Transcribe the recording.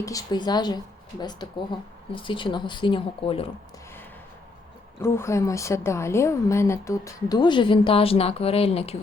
Які ж пейзажі без такого насиченого синього кольору. Рухаємося далі. В мене тут дуже вінтажна акварельна.